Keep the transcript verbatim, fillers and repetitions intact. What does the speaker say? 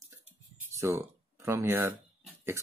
So from here x.